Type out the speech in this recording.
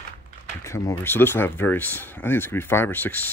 I come over. So this will have various, I think it's gonna be 5 or 6